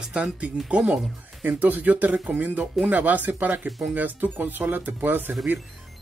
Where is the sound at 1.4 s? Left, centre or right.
Right.